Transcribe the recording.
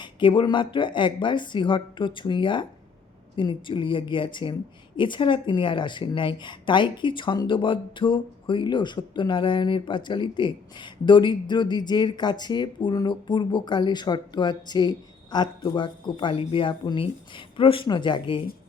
কেবলমাত্র একবার শ্রীহট্ট ছুঁইয়া তিনি চলিয়া গিয়াছেন, এছাড়া তিনি আর আসেন নাই। তাই কি ছন্দবদ্ধ হইল সত্যনারায়ণের পাঁচালিতে? দরিদ্র দ্বিজের কাছে পূর্বকালে শর্ত আছে, আত্মবাক্য পালিবে আপনি। প্রশ্ন জাগে।